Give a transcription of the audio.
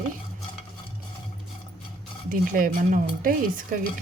దీంట్లో ఏమన్నా ఉంటే ఇసుక గిట్ల.